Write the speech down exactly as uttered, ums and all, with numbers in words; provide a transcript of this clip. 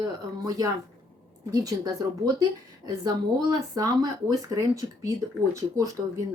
Моя дівчинка з роботи замовила саме ось кремчик під очі. Коштував він.